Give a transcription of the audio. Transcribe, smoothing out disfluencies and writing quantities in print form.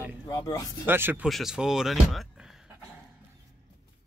Rubber off. That should push us forward anyway.